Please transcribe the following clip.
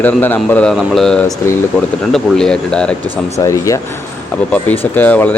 ബ്രീഡറിന്റെ number ഇതാ നമ്മൾ സ്ക്രീനിൽ കൊടുത്തിട്ടുണ്ട്. പുള്ളിയായിട്ട് ഡയറക്റ്റ് സംസാരിക്കുക. അപ്പോൾ പപ്പീസൊക്കെ വളരെ